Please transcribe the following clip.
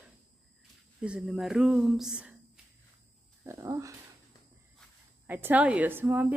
Hizi ni ma rooms. Oh. I tell you, simwambia.